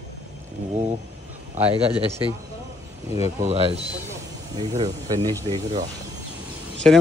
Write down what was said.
वो आएगा जैसे ही। देखो गाइस, देख रहे हो फिनिश, देख रहे हो आप।